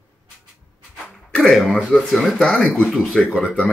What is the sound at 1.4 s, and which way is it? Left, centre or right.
Speech, centre.